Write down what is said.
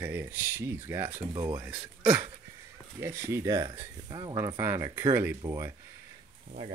Yeah, she's got some boys. Ugh. Yes, she does. If I want to find a curly boy, all I